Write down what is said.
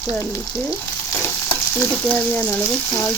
இருந்துச்சு. இதுக்கு தேவையான அளவு சால்ட்.